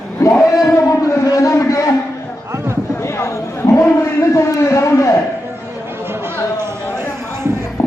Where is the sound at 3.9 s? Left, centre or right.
Left.